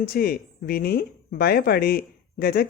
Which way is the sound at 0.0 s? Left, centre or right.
Left.